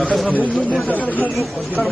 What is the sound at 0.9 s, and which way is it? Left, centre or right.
Speech, left.